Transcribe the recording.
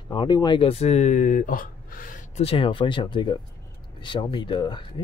然后另外一个是哦，之前有分享这个小米的，